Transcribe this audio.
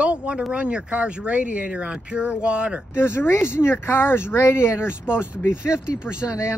Don't want to run your car's radiator on pure water. There's a reason your car's radiator is supposed to be 50%